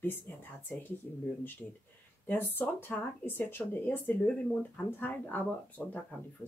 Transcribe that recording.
Bis er tatsächlich im Löwen steht. Der Sonntag ist jetzt schon der erste Löwemondanteil, aber Sonntag haben die